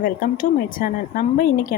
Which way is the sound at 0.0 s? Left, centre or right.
Left.